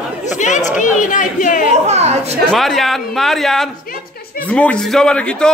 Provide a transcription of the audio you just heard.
Świeczki najpierw! Marian, Marian! Zmuch, zobacz, jaki to.